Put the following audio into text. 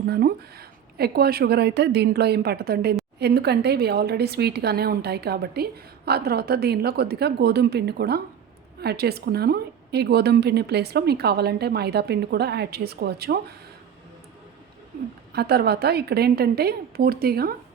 ఎక్కువ షుగర్ అయితే దీంట్లో ఏం పట్టదండి, ఎందుకంటే ఇవి ఆల్రెడీ స్వీట్గానే ఉంటాయి కాబట్టి. ఆ తర్వాత దీనిలో కొద్దిగా గోధుమ పిండి కూడా యాడ్ చేసుకున్నాను. ఈ గోధుమ పిండి ప్లేస్లో మీకు కావాలంటే మైదా పిండి కూడా యాడ్ చేసుకోవచ్చు. ఆ తర్వాత ఇక్కడ ఏంటంటే పూర్తిగా